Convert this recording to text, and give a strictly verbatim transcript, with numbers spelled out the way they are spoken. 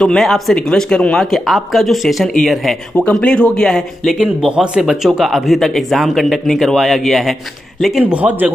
तो मैं आपसे रिक्वेस्ट करूंगा कि आपका जो सेशन ईयर है वो कंप्लीट हो गया है, लेकिन बहुत से बच्चों का अभी तक एग्जाम कंडक्ट नहीं करवाया गया है। लेकिन बहुत जगहों।